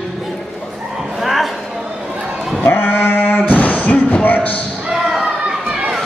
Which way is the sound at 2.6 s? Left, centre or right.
Left.